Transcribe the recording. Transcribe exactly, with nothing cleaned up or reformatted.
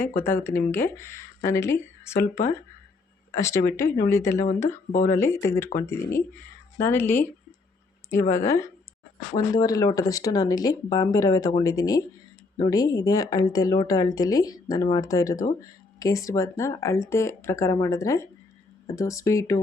ಗೊತ್ತಾಗುತ್ತೆ ನಿಮಗೆ. ನಾನಿಲ್ಲಿ ಸ್ವಲ್ಪ ಅಷ್ಟೇ ಬಿಟ್ಟು ಇನ್ನು ಉಳಿದೆಲ್ಲ ಒಂದು ಬೌಲಲ್ಲಿ ತೆಗೆದಿಟ್ಕೊತಿದ್ದೀನಿ. ನಾನಿಲ್ಲಿ ಇವಾಗ ಒಂದೂವರೆ ಲೋಟದಷ್ಟು ನಾನಿಲ್ಲಿ ಬಾಂಬೆ ರವೆ ತೊಗೊಂಡಿದ್ದೀನಿ. ನೋಡಿ, ಇದೇ ಅಳತೆ, ಲೋಟ ಅಳತೆಲಿ ನಾನು ಮಾಡ್ತಾ ಇರೋದು. ಕೇಸರಿ ಬಾತ್ನ ಅಳತೆ ಪ್ರಕಾರ ಮಾಡಿದ್ರೆ ಅದು ಸ್ವೀಟು.